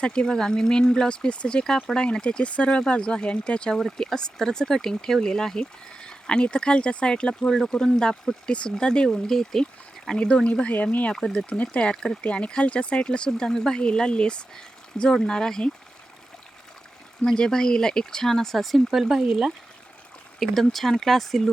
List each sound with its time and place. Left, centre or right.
0.0 s speech: centre
10.2 s speech: left
11.1 s speech: centre
17.2 s speech: centre
20.4 s speech: centre